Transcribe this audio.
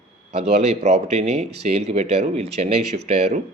అందువల్ల ఈ ప్రాపర్టీని సేల్కి పెట్టారు. వీళ్ళు చెన్నైకి షిఫ్ట్ అయ్యారు.